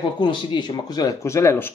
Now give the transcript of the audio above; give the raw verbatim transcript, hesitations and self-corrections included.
Qualcuno si dice, ma cos'è, cos'è lo